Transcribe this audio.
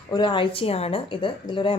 ഒരു ആഴ്ചയാണ് ഇത്. ഇതിലൊരു.